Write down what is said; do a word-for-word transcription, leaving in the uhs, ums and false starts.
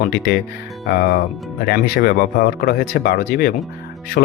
ফোনটিতে র্যাম হিসেবে ব্যবহার করা হয়েছে বারো জিবি এবং ষোলো।